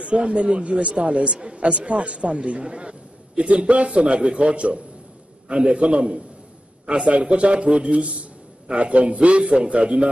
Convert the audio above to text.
$4 million US as part funding. It impacts on agriculture and the economy as agricultural produce are conveyed from Kaduna.